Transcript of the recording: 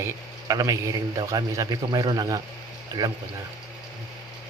Para may hearing daw kami. Sabi ko, mayroon na nga. Alam ko na.